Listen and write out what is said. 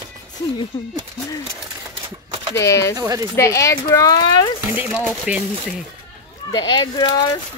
This. The What is this? Egg rolls. Hindi ma-open, te. The egg rolls.